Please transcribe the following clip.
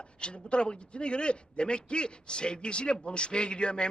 Şimdi bu tarafa gittiğine göre demek ki sevgilisiyle buluşmaya gidiyor.